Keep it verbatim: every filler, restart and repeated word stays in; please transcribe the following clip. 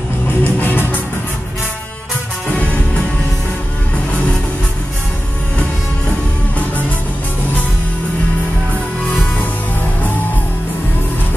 (no speech)